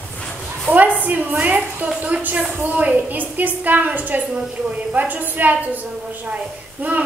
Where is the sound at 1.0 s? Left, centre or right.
Right.